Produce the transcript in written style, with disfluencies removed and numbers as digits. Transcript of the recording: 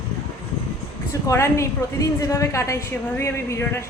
কিছু করার নেই, প্রতিদিন যেভাবে কাটাই সেভাবেই আমি ভিডিওটা।